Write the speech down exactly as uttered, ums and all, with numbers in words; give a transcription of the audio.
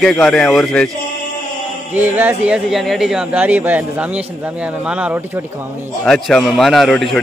क्या कर रहे हैं उर्स विच? जी वैसे ऐसी जानी अड़ी जवाबदारी है इंतजामिया शंतजामिया मेहमाना रोटी छोटी खवावनी। अच्छा, मेहमाना रोटी छोटी।